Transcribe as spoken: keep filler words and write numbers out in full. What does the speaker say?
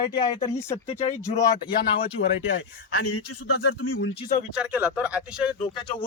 Variety आहे तर ही सत्तेचाळीस झिरो आठ या नावाची व्हरायटी आहे आणि हिची सुद्धा जर तुम्ही उंचीचा विचार केला तर अतिशय डोक्याच्या वर.